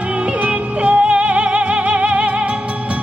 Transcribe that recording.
いて。